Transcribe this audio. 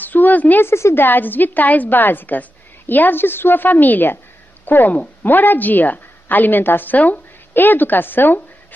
Suas necessidades vitais básicas e as de sua família, como moradia, alimentação, educação,